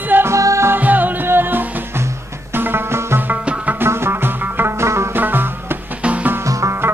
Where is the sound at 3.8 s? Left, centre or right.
Right.